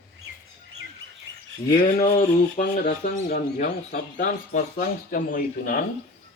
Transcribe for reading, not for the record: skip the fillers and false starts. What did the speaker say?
Yena rupang rasang gandhyang sabdan sparsang cha maithunan.